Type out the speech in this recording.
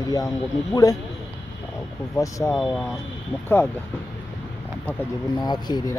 Miryango migule kuva saawa 6 mpaka gye bunaakeerera.